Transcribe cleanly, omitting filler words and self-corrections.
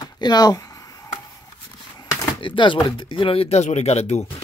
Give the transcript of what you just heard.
You know, it does what it, you know, it does what it got to do.